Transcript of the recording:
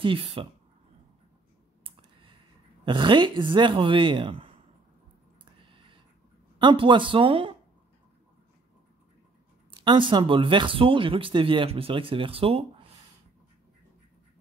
Réservé. Un poisson. Un symbole Verseau. J'ai cru que c'était vierge, mais c'est vrai que c'est Verseau.